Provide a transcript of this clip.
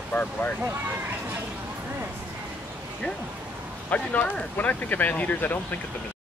Barbed wire. Yeah. I do not. When I think of anteaters, I don't think of them as.